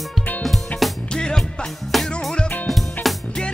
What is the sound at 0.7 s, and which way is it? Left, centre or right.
Music, left.